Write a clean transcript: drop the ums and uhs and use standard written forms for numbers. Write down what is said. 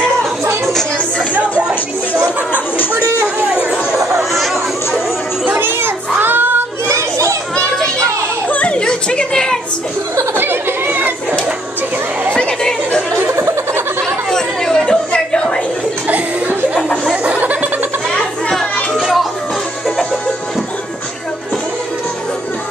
Do the chicken dance! Chicken dance! Chicken dance! Chicken dance! I don't know what to do. They're doing. Get off.